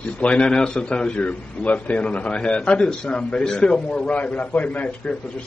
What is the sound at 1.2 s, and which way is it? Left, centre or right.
A man's voice, left.